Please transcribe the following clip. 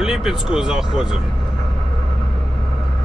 Липецкую заходим.